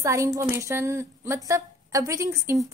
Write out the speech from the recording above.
सारी इंफॉर्मेशन, मतलब एवरीथिंग।